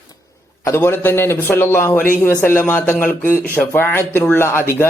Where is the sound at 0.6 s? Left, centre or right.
Left.